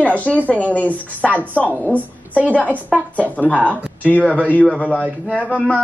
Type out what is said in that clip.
You know, she's singing these sad songs, so you don't expect it from her. Are you ever like, never mind?